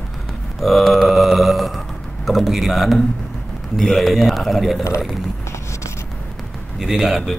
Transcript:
Kemungkinan nilainya akan di antara ini. Jadi nggak.